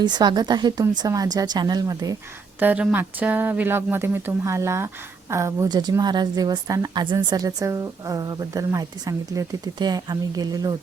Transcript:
स्वागत आहे तुमचं माझ्या चॅनलमध्ये. तर मागच्या व्लॉगमध्ये मी तुम्हाला भोजाजी महाराज देवस्थान आजनसऱ्याचं बद्दल माहिती सांगितली होती. तिथे आम्ही गेलेलो होतो.